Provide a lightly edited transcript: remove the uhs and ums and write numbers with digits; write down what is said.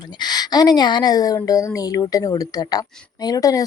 അങ്ങനെ ഞാനത് കൊണ്ടുവന്ന് നീലൂട്ടന് കൊടുത്തു കേട്ടോ. നീലൂട്ടന്.